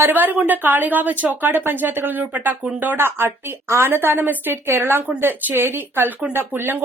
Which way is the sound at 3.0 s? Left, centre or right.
Right.